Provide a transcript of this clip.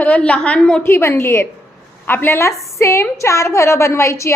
लहान मोठी बनली आहेत. आपल्याला सेम चार घरं बनवायची.